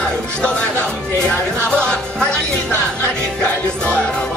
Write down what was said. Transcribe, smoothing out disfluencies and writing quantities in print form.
Что в этом не я виноват. Обидно, обидка, лесной аромат.